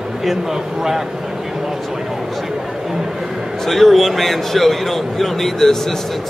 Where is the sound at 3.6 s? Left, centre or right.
Centre.